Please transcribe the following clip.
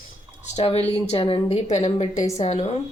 Stove వెలిగించానండి, పెనం పెట్టేశాను.